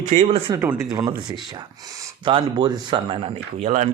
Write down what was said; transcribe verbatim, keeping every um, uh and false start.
చేయవలసినటువంటిది ఉన్నది శిష్య, దాన్ని బోధిస్తాను నాయన నీకు. ఎలా అంటే.